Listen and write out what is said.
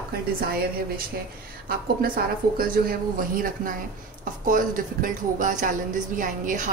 आपका डिज़ायर है, विश है, आपको अपना सारा फोकस जो है वो वहीं रखना है। Of course difficult होगा, चैलेंजेस भी आएंगे।